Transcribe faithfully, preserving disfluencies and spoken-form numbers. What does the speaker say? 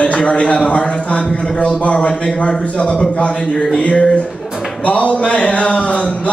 Bet you already have a hard enough time picking up a girl at the bar. Why'd you make it hard for yourself by putting cotton in your ears? Bald man.